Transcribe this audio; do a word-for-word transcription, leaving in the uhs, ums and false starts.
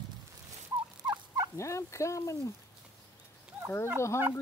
I'm coming. There's a hungry.